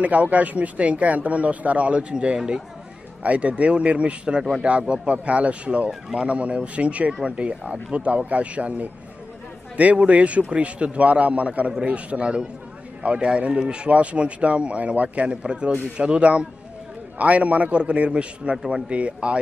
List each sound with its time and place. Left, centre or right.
0.0 s speech: right